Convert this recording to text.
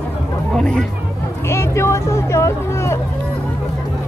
ごめん。上手上手。